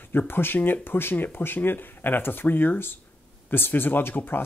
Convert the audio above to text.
You're pushing it, pushing it, pushing it, and after 3 years, this physiological process